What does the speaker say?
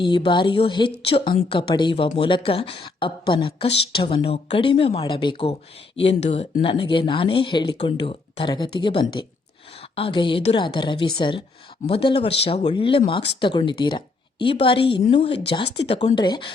ಈ ಬಾರಿಯೂ ಹೆಚ್ಚು ಅಂಕ ಪಡೆಯುವ ಮೂಲಕ ಅಪ್ಪನ ಕಷ್ಟವನ್ನು ಕಡಿಮೆ ಮಾಡಬೇಕು ಎಂದು ನನಗೆ ನಾನೇ ಹೇಳಿಕೊಂಡು ತರಗತಿಗೆ ಬಂದೆ. ಆಗ ಎದುರಾದ ರವಿ ಸರ್, ಮೊದಲ ವರ್ಷ ಒಳ್ಳೆ ಮಾರ್ಕ್ಸ್ ತಗೊಂಡಿದ್ದೀರಾ, ಈ ಬಾರಿ ಇನ್ನೂ ಜಾಸ್ತಿ ತಗೊಂಡ್ರೆ.